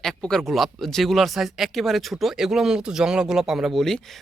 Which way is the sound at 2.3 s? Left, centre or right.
Centre.